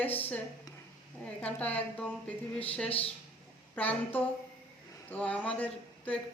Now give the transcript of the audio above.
এসছে, এখানটা একদম পৃথিবীর শেষ প্রান্ত, তো আমাদের তো।